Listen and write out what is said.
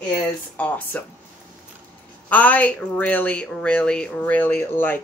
Is awesome. I really, really, really like